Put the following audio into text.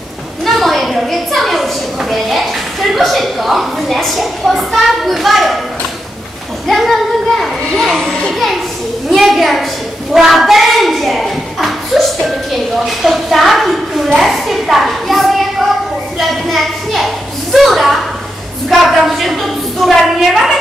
No moje drogie, co miałyście powiedzieć? Tylko szybko. W lesie posta pływają. Gę, gę, gę, gę, gęsi, gęsi. Nie gęsi, łabędzie. A cóż to takiego? To ptaki, królewskie ptaki. Białe jak opór, srebrne jak śnieg. Bzdura! Zgadzam się, to bzdura, nie ma.